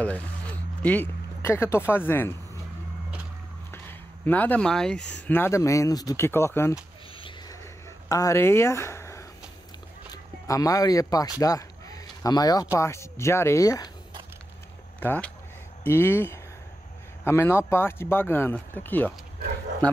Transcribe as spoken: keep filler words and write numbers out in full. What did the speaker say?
Galera. E o que é que eu tô fazendo? Nada mais, nada menos do que colocando areia, a maioria parte da, a maior parte de areia, tá? E a menor parte de bagana. Tá aqui, ó. Na